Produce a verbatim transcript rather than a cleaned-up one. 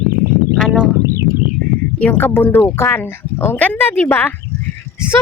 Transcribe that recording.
Ano, yung kabundukan. Oh, ang ganda, di ba?